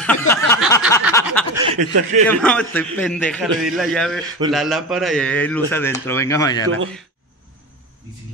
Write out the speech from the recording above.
Qué mamá, estoy pendeja, le di la llave, la lámpara y hay luz adentro. Venga mañana. ¿Cómo? Y si